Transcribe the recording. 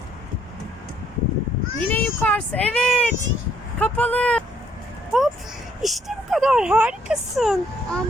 Yine yukarısı. Evet. Kapalı. Hop. İşte bu kadar. Harikasın.